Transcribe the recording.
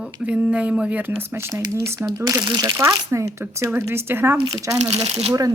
Він неймовірно смачний, дійсно дуже-дуже класний. Тут цілих 200 грам, звичайно, для фігури.